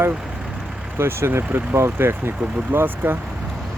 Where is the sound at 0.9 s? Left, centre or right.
Right.